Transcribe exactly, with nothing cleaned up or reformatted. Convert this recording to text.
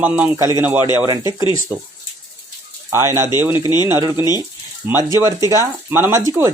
సంబంధం కలిగిన వాడు ఎవరంటే క్రీస్తు. ఆయన దేవునికి నరుడికి మధ్యవర్తిగా మన మధ్యకు.